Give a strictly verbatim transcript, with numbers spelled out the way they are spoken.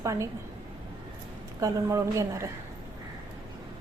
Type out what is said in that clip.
पाणी घालून मळून घेणार आहे.